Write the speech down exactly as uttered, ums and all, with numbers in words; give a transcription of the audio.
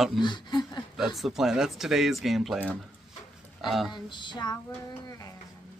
Mountain. That's the plan. That's today's game plan. And then shower and.